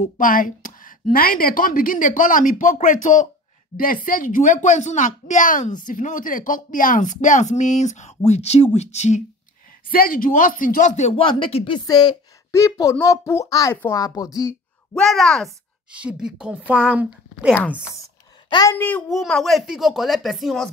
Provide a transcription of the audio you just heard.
Kpai. Na im dey come begin dey call am hypocrite o. They say Juju Ekwensu na kpians. If you know what they call kpians, kpians means witchy witchy. Say Juju Austin just dey want make it be say people no put eye for her body, whereas she be confirmed kpians. Any woman wey fit go collect person husband.